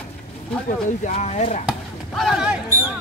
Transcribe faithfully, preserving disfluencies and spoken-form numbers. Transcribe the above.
Super service. ஆ ஏறா.